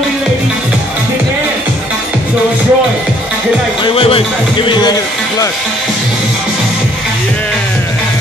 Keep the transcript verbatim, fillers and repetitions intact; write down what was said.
Ladies can dance. So enjoy. Good night. Wait, wait, wait. Give me a flash. Yeah.